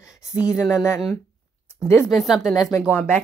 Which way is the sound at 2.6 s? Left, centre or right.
Left.